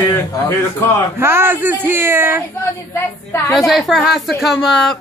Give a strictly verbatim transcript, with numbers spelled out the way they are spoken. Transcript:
Here the car. Haas is here. Let's wait for Haas to come up.